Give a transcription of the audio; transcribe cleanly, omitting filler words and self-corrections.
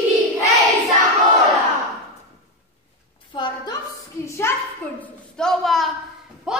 Hej za pola! Twardowski siadł w końcu stoła.